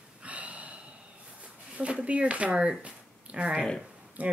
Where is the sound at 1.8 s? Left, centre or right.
Right.